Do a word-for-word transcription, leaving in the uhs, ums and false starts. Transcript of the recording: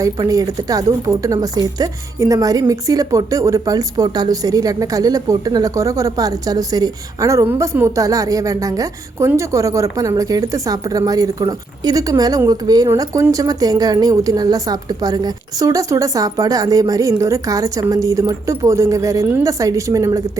பண்ணி எடுத்துகிட்டு அதுவும் போட்டு நம்ம சேர்த்து இந்த மாதிரி மிக்சியில் போட்டு ஒரு பல்ஸ் போட்டாலும் சரி, இல்லாட்டினா கல்லில் போட்டு நல்லா கொர கொரப்பாக அரைச்சாலும் சரி, ஆனால் ரொம்ப ஸ்மூத்தாலாம் அரைய வேண்டாங்க. கொஞ்சம் கொர கொரப்பாக நம்மளுக்கு எடுத்து சாப்பிட்ற மாதிரி இருக்கணும். இதுக்கு மேலே உங்களுக்கு வேணும்னா கொஞ்சமாக தேங்காய் எண்ணெய் ஊற்றி நல்லா சாப்பிட்டு பாருங்கள். சுட சுட சாப்பாடு, அதே மாதிரி இந்த ஒரு கார சம்மந்தி, இது மட்டும் போதுங்க. வேறு எந்த சைட் டிஷ்ஷுமே நம்மளுக்கு.